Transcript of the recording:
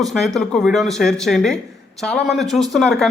స్నేహితులకు వీడియోను షేర్ చేయండి. చాలామంది చూస్తున్నారు కానీ.